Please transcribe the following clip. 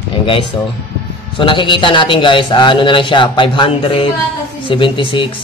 Ayan guys, so nakikita natin guys, ano na lang siya, 576.